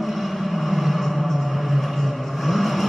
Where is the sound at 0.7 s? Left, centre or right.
Centre.